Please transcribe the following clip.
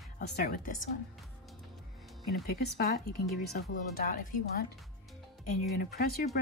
I'll start with this one. You're gonna pick a spot. You can give yourself a little dot if you want, and you're gonna press your brush.